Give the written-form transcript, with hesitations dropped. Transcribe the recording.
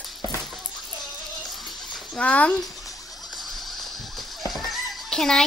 Mom, can I